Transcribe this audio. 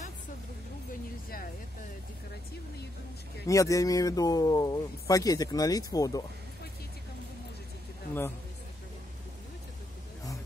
Друг друга нельзя. Это декоративные игрушки. Нет, я имею в виду в пакетик налить воду. Ну, пакетиком вы можете кидаться. Да. Если кого-нибудь прибьете, то кидаться.